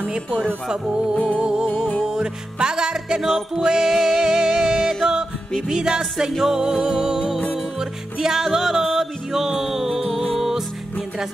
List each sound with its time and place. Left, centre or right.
0.1 s speech: right
1.3 s music: right